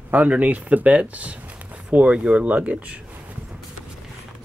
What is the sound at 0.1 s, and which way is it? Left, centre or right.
Speech, right.